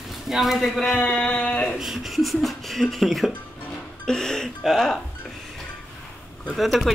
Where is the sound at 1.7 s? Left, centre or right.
Centre.